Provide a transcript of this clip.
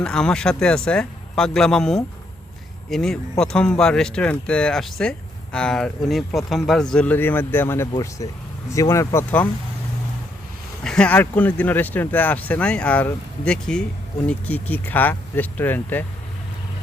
আমার সাথে আছে পাগলা মামু, ইনি প্রথমবার রেস্টুরেন্টে আসছে আর উনি প্রথমবার জুয়েলারির মধ্যে মানে বসছে, জীবনের প্রথম। আর কোনোদিনও রেস্টুরেন্টে আসছে নাই। আর দেখি উনি কি কি খা রেস্টুরেন্টে।